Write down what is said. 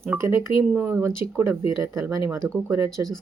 ಯಾಕೆಂದರೆ ಕ್ರೀಮು ಒಂದು ಚಿಕ್ಕ ಡಬ್ಬಿ ಇರುತ್ತಲ್ವ, ನೀವು ಅದಕ್ಕೂ ಕೊರಿಯರ್ ಚಾರ್ಜಸ್.